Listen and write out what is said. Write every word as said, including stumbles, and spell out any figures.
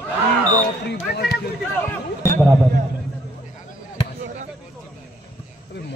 बराबर।